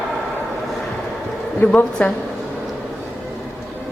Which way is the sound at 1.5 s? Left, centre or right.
Centre.